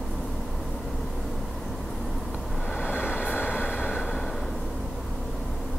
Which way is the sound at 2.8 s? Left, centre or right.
Left.